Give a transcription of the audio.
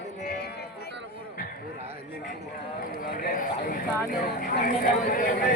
ಕಾಲು ಕಣ್ಣೆಲ್ಲ ಹೋಯ್ತು.